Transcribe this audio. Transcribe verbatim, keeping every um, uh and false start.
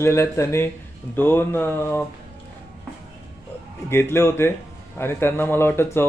आहेत त्यांनी दोन अं, घेतले होते आणि त्यांना मला वाटतं चव.